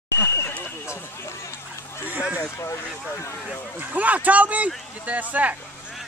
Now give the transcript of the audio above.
Come on, Toby! Get that sack.